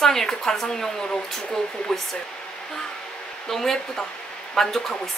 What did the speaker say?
이렇게 관상용으로 두고 보고 있어요. 아, 너무 예쁘다. 만족하고 있어요.